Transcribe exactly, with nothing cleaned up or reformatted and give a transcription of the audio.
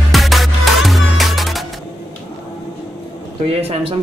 तो ये सैमसंग।